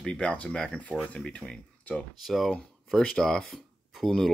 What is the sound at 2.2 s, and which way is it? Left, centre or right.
Speech, centre.